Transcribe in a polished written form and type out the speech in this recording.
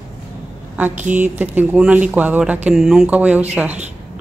Aquí te tengo una licuadora que nunca voy a usar.